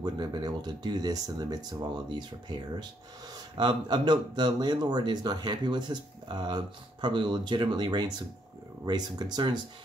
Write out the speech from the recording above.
Wouldn't have been able to do this in the midst of all of these repairs. Of note, the landlord is not happy with this, probably legitimately raised some concerns.